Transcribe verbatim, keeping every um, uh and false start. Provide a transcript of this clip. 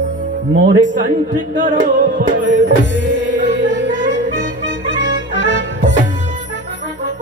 मोरे कंठ करो।